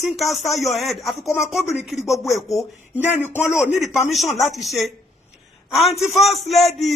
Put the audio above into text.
Think outside your head. Àfi kó máa kóbìnrin kiri gbogbo Èkó, ìyẹn nìkan ló need permission láti ṣe. Aunty First Lady.